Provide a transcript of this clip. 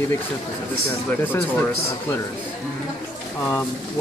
Pubic symphysis. This is the This clitoris. is the clitoris.